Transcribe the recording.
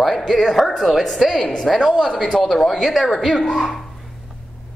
Right? It hurts a little. It stings, man. No one wants to be told they're wrong. You get that rebuke.